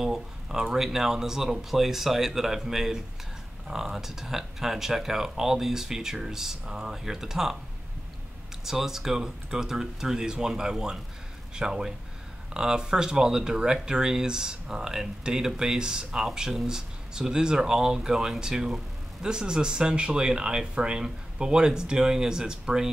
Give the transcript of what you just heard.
Right now in this little play site that I've made to kind of check out all these features here at the top. So let's go through these one by one, shall we? First of all, the directories and database options. So these are all going to, this is essentially an iframe, but what it's doing is it's